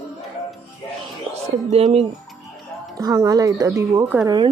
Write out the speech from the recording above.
सद्या आमी हांगा लायता दिवो, कारण.